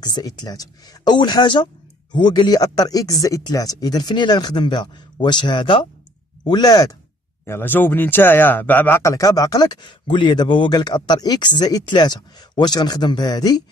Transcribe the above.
زائد 3. أول حاجة هو قال لي أطر x زائد 3، إذا فين اللي غنخدم بها؟ واش هذا ولا هذا؟ يلا جاوبني نتايا بعقلك، بعقلك قول لي دابا هو قال لك أطر x زائد 3، واش غنخدم بهادي؟